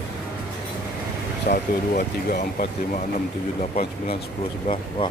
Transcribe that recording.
1, 2, 3, 4, 5, 6, 7, 8, 9, 10, 11. Wah.